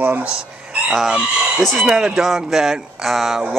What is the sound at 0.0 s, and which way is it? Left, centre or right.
Speech, right.